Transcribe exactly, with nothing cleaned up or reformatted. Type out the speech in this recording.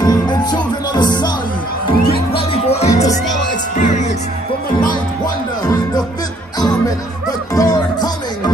And children of the sun, get ready for interstellar experience from the ninth wonder, the fifth element, the third coming.